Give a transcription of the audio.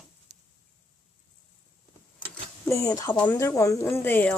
네, 다 만들고 왔는데요.